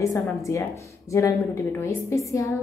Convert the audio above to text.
Sa m ap di a, Gerald Melo te mete yon espesyal.